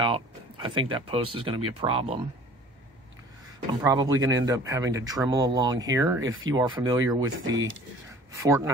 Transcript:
Out. I think that post is going to be a problem. I'm probably going to end up having to Dremel along here. If you are familiar with the Fortnite.